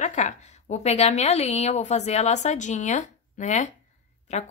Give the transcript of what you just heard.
Pra cá. Vou pegar minha linha, vou fazer a laçadinha, né? Pra